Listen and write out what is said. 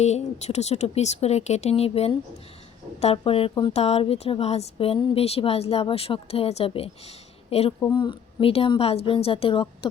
ছোট ছোট পিস করে কেটে নেবেন। তারপর এরকম তাওয়ার ভিতরে ভাজবেন, বেশি ভাজলে আবার শক্ত হয়ে যাবে। এরকম মিডিয়াম ভাজবেন যাতে রক্ত।